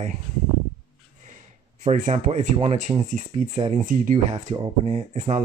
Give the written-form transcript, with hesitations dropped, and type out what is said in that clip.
For example, if you want to change the speed settings, you do have to open it. It's not